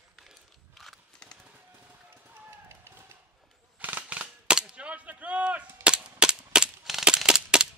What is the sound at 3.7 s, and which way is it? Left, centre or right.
Scissors, right.